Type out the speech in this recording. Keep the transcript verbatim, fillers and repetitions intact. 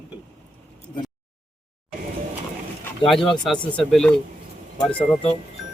గాజువాక శాసనసభ్యులు వారి చొరవతో.